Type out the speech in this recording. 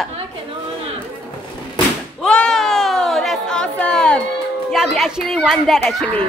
Whoa, that's awesome. Yeah, we actually won that actually.